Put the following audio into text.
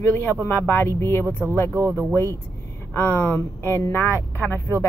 Really helping my body be able to let go of the weight and not kind of feel bad.